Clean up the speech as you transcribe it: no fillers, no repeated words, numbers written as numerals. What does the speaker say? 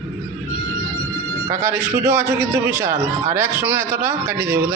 কাকার স্পিডও আছে কিন্তু বিশাল, আর একসঙ্গে এতটা কাটিয়ে দেবে।